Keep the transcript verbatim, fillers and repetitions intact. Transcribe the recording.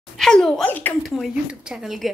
Hello, welcome to my YouTube ಚಾನಲ್ಗೆ.